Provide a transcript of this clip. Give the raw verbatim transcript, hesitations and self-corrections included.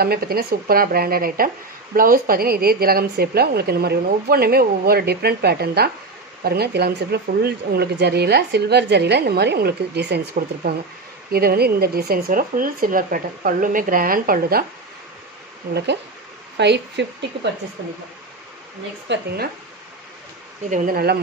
எல்லாமே பார்த்தீங்கன்னா சூப்பராக branded item. Blouse பார்த்தீங்கன்னா இதே திலகம் ஷேப்பில் உங்களுக்கு இந்த மாதிரி ஒன்று ஒவ்வொன்றுமே ஒவ்வொரு டிஃப்ரெண்ட் பேட்டர்ன் தான் பாருங்கள். திலகம் ஷேப்பில் ஃபுல் உங்களுக்கு ஜரியில் சில்வர் ஜரியில் இந்த மாதிரி உங்களுக்கு டிசைன்ஸ் கொடுத்துருப்பாங்க. இது வந்து இந்த டிசைன்ஸ் வரும் full silver pattern. பல்லுமே கிராண்ட் பல்லு தான். உங்களுக்கு ஃபைவ் ஃபிஃப்டிக்கு பர்ச்சேஸ் பண்ணிக்கலாம். நெக்ஸ்ட் பார்த்தீங்கன்னா இது வந்து நல்லா.